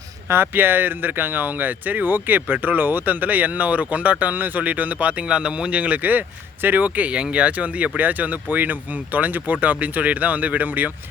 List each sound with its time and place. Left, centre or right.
0.3 s speech: right